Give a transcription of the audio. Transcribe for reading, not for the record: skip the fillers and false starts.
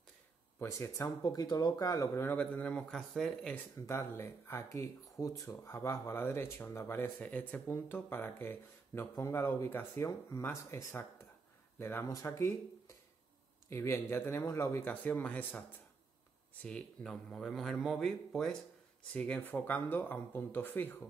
Pues si está un poquito loca, lo primero que tendremos que hacer es darle aquí justo abajo a la derecha donde aparece este punto para que nos ponga la ubicación más exacta. Le damos aquí y bien, ya tenemos la ubicación más exacta. Si nos movemos el móvil, pues sigue enfocando a un punto fijo.